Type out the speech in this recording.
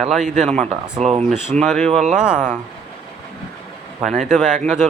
చాలా ఇది అనమాట. అసలు మిషనరీ వల్ల పని అయితే వేగంగా.